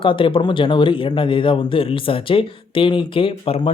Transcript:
திரைப்படமும் ஜனவரி 2ஆம் தேதி தான் வந்து ரிலீஸ் ஆச்சு. தேனி கே பரமன்.